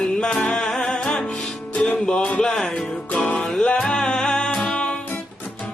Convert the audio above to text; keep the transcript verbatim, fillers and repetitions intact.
มา เตรียมบอกลาอยู่ก่อนแล้ว